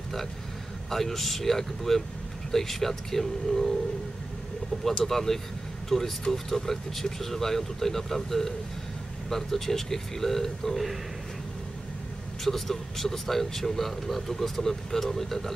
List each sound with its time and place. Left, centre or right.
0.8 s speech: centre
5.0 s speech: centre
12.4 s speech: centre